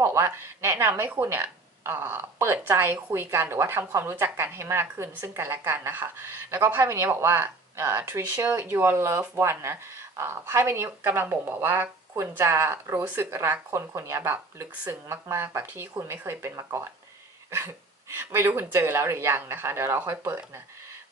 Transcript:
บอกว่าแนะนำให้คุณเนี่ย เปิดใจคุยกันหรือว่าทำความรู้จักกันให้มากขึ้นซึ่งกันและกันนะคะ แล้วก็ไพ่ใบนี้บอกว่า treasure your loved one นะ ไพ่ใบนี้กำลังบ่งบอกว่าคุณจะรู้สึกรักคนคนนี้แบบลึกซึ้งมาก ๆ แบบที่คุณไม่เคยเป็นมาก่อน ไม่รู้คุณเจอแล้วหรือยังนะคะ เดี๋ยวเราค่อยเปิดนะ